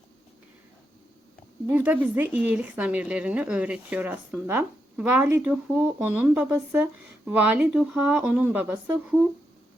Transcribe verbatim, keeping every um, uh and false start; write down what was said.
Burada bize iyelik zamirlerini öğretiyor aslında. Validuhu onun babası, validuha onun babası, hu.